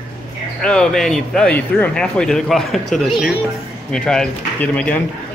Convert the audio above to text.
Oh man, you threw him halfway to the chute. You gonna try to get him again?